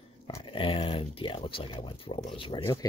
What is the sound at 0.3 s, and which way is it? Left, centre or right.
Speech, centre.